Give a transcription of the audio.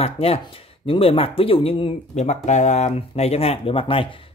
Nha. Những bề mặt ví dụ như bề mặt này chẳng hạn, bề mặt này.